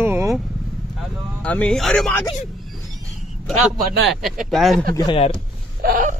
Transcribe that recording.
आम्ही, अरे मागे. क्या बना है? काय यार.